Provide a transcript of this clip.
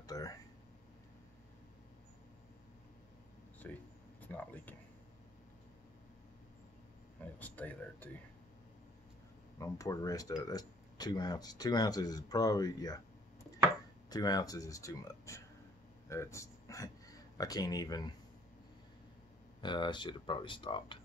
There. See, it's not leaking. It'll stay there too. I'm gonna pour the rest of it. That's 2 ounces. 2 ounces is probably, yeah. 2 ounces is too much. That's, I can't even, I should have probably stopped.